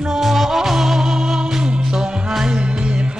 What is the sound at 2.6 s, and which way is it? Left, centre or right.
Music, right.